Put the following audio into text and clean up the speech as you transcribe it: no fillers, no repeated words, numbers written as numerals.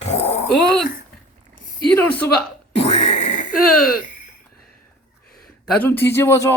이럴 수가. 나 좀 뒤집어줘.